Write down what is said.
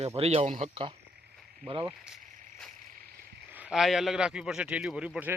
ભરી જવાનું હક્કા, બરાબર. આ એ અલગ રાખવી પડશે, ઠેલીઓ ભરવી પડશે.